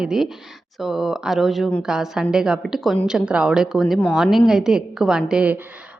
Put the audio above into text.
ఇది. సో ఆ రోజు ఇంకా సండే కాబట్టి కొంచెం క్రౌడ్ ఎక్కువ ఉంది. మార్నింగ్ అయితే ఎక్కువ, అంటే.